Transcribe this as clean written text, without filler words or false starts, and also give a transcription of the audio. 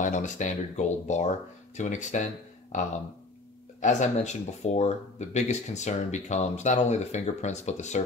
On a standard gold bar to an extent. As I mentioned before, the biggest concern becomes not only the fingerprints, but the surface.